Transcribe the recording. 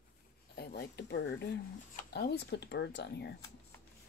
I like the bird. I always put the birds on here.